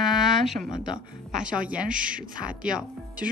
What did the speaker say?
什么的，把小眼屎擦掉。其实。